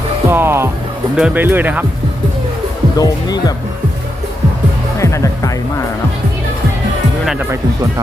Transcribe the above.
ก็ผมเดินไปเรื่อยนะครับ โดมนี่แบบ ไม่น่าจะไกลมากเนาะ ไม่น่าจะไปถึงสวนสา